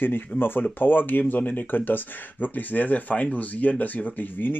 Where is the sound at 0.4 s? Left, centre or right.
Left.